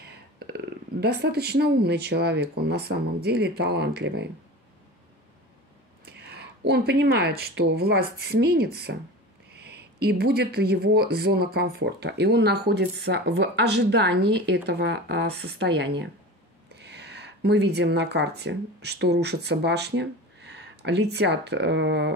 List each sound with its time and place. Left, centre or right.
0.0 s a sound: right
1.0 s speech: right
6.0 s speech: right